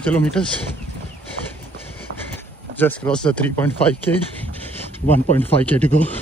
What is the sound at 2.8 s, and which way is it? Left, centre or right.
Speech, centre.